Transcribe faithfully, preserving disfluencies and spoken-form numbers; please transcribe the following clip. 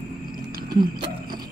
อืม